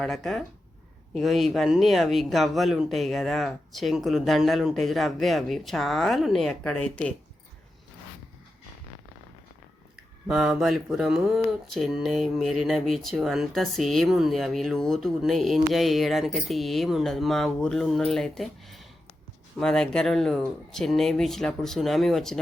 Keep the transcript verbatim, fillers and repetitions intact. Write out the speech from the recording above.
పడక. ఇగో ఇవన్నీ అవి గవ్వలు ఉంటాయి కదా, శంకులు దండలు ఉంటాయి చూడు, అవే అవి చాలా ఉన్నాయి అక్కడైతే. మహాబలిపురము, చెన్నై మెరీనా బీచ్ అంతా సేమ్ ఉంది. అవి లోతు ఉన్నాయి, ఎంజాయ్ చేయడానికైతే ఏమి ఉండదు. మా ఊర్లో ఉన్న వాళ్ళు అయితే మా దగ్గర వాళ్ళు చెన్నై బీచ్లో అప్పుడు సునామీ వచ్చిన.